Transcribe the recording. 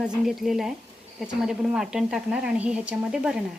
भाजून घेतलेलं आहे. त्याच्यामध्ये आपण वाटण टाकणार आणि हे ह्याच्यामध्ये भरणार.